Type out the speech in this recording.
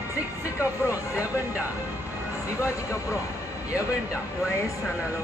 6க்கு அப்புறம் 7டா, சிவாஜிக்கு அப்புறம் எவன்டா. வயசானாலும்.